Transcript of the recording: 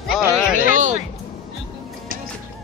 All right. Hello.